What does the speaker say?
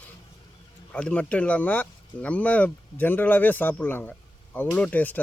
அது மட்டும் இல்லாமல் நம்ம ஜென்ரலாகவே சாப்பிட்லாங்க, அவ்வளோ டேஸ்ட்டாக.